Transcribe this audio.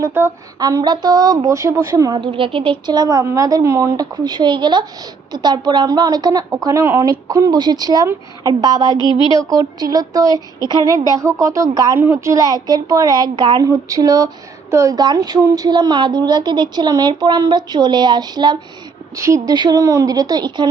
তো আমরা তো বসে বসে মা দুর্গাকে দেখছিলাম, আমাদের মনটা খুশ হয়ে গেল। তো তারপর আমরা ওখানে অনেকক্ষণ বসেছিলাম আর বাবা গিবিরও করছিল। তো এখানে দেখো কত গান হচ্ছিলো, একের পর এক গান হচ্ছিলো। তো ওই গান শুনছিলাম, মা দুর্গাকে দেখছিলাম। এরপর আমরা চলে আসলাম সিদ্ধেশ্বরী মন্দিরে। তো এখানে।